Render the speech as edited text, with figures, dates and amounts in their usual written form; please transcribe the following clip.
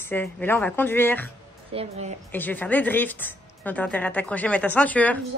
Mais là, on va conduire. C'est vrai. Et je vais faire des drifts. Donc t'as intérêt à t'accrocher, mettre ta ceinture.